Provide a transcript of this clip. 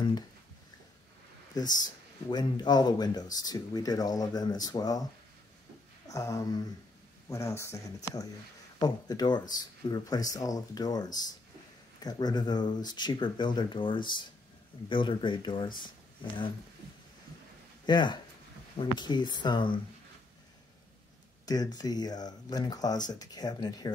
And this window, all the windows too. We did all of them as well. What else was I going to tell you? Oh, the doors. We replaced all of the doors. Got rid of those cheaper builder doors, builder grade doors. And yeah, when Keith did the linen closet cabinet here.